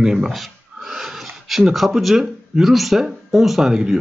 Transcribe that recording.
Dinleyin bak. Şimdi kapıcı yürürse 10 saniyede gidiyor.